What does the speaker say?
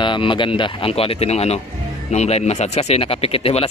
Maganda ang quality ng ano, ng blind massage kasi nakapikit eh, wala.